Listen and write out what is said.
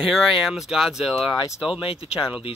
Here I am as Godzilla. I still make the channel these